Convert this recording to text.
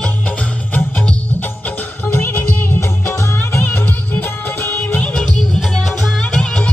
ओ मेरे नैन कवारे कजरारे, मेरी बिंदिया मारे।